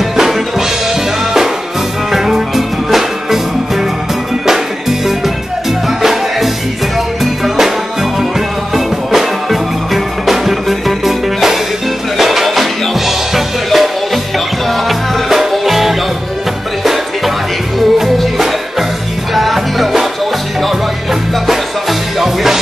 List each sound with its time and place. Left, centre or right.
0.1 s music: centre
2.1 s music: centre
8.7 s music: centre
17.7 s music: centre